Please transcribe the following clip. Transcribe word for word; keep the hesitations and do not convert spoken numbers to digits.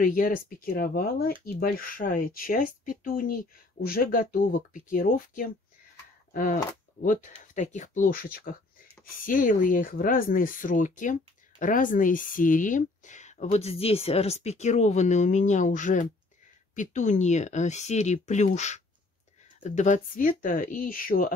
Я распикировала, и большая часть петуний уже готова к пикировке э, вот в таких плошечках. Сеяла я их в разные сроки, разные серии. Вот здесь распикированы у меня уже петунии серии плюш. Два цвета и еще